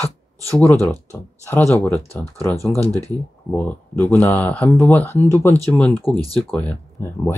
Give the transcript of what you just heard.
확 수그러들었던, 사라져버렸던 그런 순간들이 뭐 누구나 한두 번쯤은 꼭 있을 거예요. 뭐.